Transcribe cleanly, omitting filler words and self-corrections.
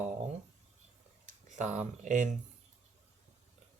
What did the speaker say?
2 3n.